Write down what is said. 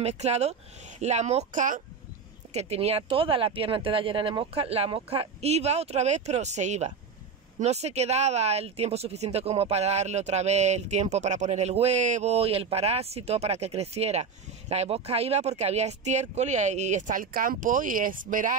Mezclado, la mosca, que tenía toda la pierna entera llena de moscas, la mosca iba otra vez, pero se iba. No se quedaba el tiempo suficiente como para darle otra vez el tiempo para poner el huevo y el parásito para que creciera. La mosca iba porque había estiércol y está el campo y es verano.